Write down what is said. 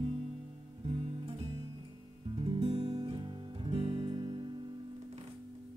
(no speech)